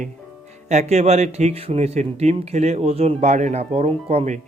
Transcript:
একেবারে ঠিক শুনেছেন, ডিম খেলে ওজন বাড়ে না, বরং কমে।